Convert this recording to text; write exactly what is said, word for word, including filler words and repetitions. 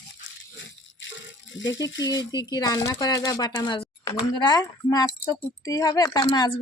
দেখি কি কি কি রান্না করা যায় বাটা মাছ। বন্ধুরা, মাছ তো কুটতেই হবে, তা মাছ।